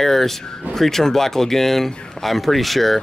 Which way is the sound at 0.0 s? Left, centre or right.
Centre.